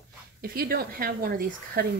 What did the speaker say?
If you don't have one of these cutting